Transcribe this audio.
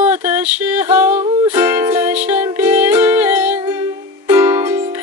的时候，谁在身边？